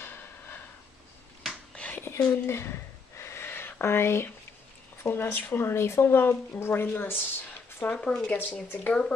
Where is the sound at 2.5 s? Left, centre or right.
Left.